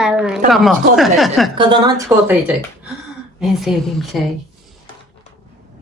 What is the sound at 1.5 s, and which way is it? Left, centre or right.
Speech, centre.